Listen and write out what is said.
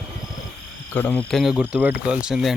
ఇక్కడ ముఖ్యంగా గుర్తుపెట్టుకోవాల్సింది.